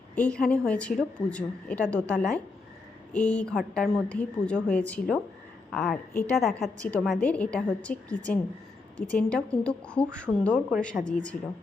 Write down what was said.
এইখানে হয়েছিল পুজো, এটা দোতলায়, এই ঘরটার মধ্যেই পুজো হয়েছিল। আর এটা দেখাচ্ছি তোমাদের, এটা হচ্ছে কিচেন। কিচেনটাও কিন্তু খুব সুন্দর করে সাজিয়েছিল।